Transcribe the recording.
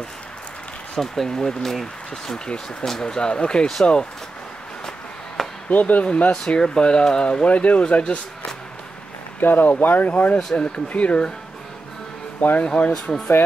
Something with me just in case the thing goes out. Okay, so a little bit of a mess here, but what I did was I just got a wiring harness and the computer wiring harness from